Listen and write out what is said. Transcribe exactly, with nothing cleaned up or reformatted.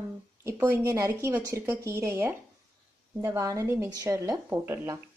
இப்போ இங்கே நறுக்கி வச்சிருக்க கீரையை இந்த வானலி மிக்சரில் போட்டுடலாம்.